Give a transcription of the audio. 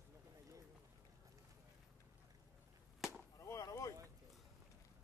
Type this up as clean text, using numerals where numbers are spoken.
Ahora voy, ahora voy.